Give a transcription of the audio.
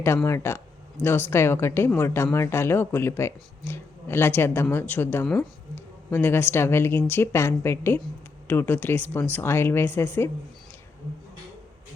టమాటా, దోసకాయ ఒకటి, 3 టమాటాలు, ఒక ఉల్లిపాయ. ఎలా చేద్దామో చూద్దాము. ముందుగా స్టవ్ వెలిగించి ప్యాన్ పెట్టి 2 to 3 spoons oil వేసేసి.